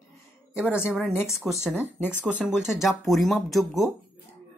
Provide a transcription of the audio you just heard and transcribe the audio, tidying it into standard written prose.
এবার আসি আমরা নেক্সট কোশ্চেনে। নেক্সট কোশ্চেন বলছে যা পরিমাপযোগ্য।